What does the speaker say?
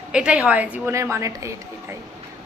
এটাই হয় জীবনের মানেটাই এটাই। তাই।